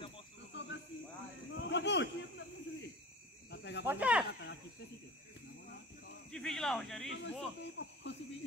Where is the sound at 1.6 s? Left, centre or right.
Left.